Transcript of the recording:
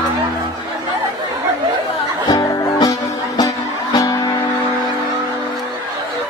(no speech)